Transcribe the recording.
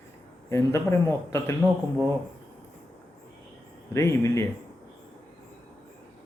എന്താ പറയുക, മൊത്തത്തിൽ നോക്കുമ്പോൾ ഒരു എയിമില്ലേ.